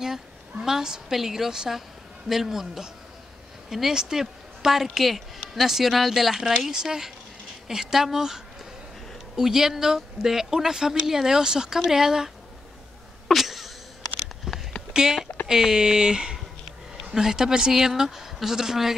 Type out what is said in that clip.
Más peligrosa del mundo. En este Parque Nacional de las Raíces estamos huyendo de una familia de osos cabreada que nos está persiguiendo. Nosotros no le